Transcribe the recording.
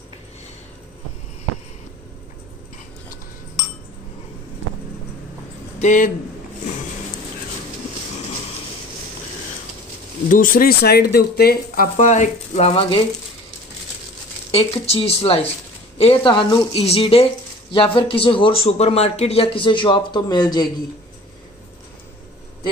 تے دوسری سائیڈ دے اتے آپاں اک لاواں گے اک چیز سلائس۔ ایہہ تہانوں ایزی ڈے جاں فیر کسے ہور سپر مارکیٹ جاں کسے شاپ توں مل جے گی۔